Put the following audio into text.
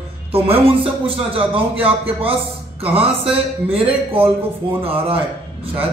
तो मैं उनसे पूछना चाहता हूं कि आपके पास कहां से मेरे कॉल को फोन आ रहा है? शायद।